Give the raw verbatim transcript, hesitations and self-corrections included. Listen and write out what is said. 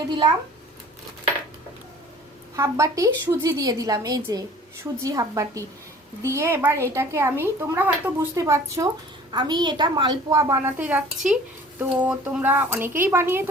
দিলাম হাফ বাটি সুজি দিয়ে দিলাম, এই যে সুজি হাফ বাটি দিয়ে এবার এটাকে আমি, তোমরা হয়তো বুঝতে পারছো আমি এটা মালপোয়া বানাতে যাচ্ছি, তো তোমরা অনেকেই বানিয়ে।